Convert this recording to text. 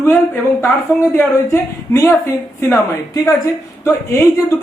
12 এবং তার সঙ্গে দেওয়া রয়েছে নিয়াসিনামাইড, ঠিক আছে। তো এই যে দুটো